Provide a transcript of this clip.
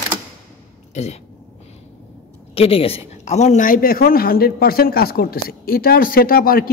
এই যে কেটে গেছে। আমার নাইফ এখন 100% কাজ করতেছে। এটার সেট আর কি।